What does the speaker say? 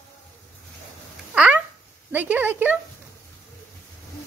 आ देखियो देखियो।